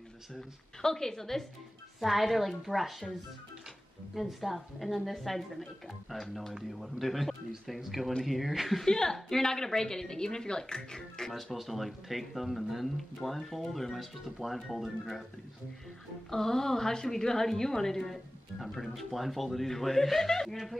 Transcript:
This is. Okay, so this side are like brushes and stuff, and then this side's the makeup. I have no idea what I'm doing. These things go in here. Yeah. You're not gonna break anything, even if you're like. Am I supposed to like take them and then blindfold, or am I supposed to blindfold it and grab these? Oh, how should we do it? How do you want to do it? I'm pretty much blindfolded either way. You're gonna put